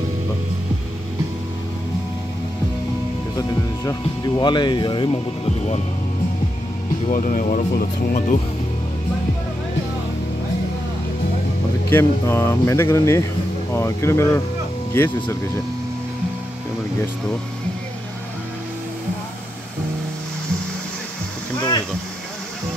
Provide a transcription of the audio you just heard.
དེ་ས་དེ་འདྲ་རེད་ཤག་འདི་བ་ལ་ཡ་མང་པོ་འདུག་ད་འདི་བ་ལ། འདི་བ་ལ་ནས་ཝ་ཊར་ཕོལ་ལ་ཚང་མ་འདུག་ང་ཚོ་ཀེམ་མན་དཱ་ཀ་ར་ནས་ཀི་ལོ་མི་ཊར་8ཡོད་ས་རེད་ཕལ་ཆེར། ཀི་ལོ་མི་ཊར་8འདུག་ཁྱིམ་ཐོག་རེད་ད།